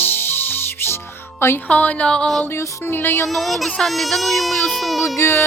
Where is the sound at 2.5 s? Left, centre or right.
Left.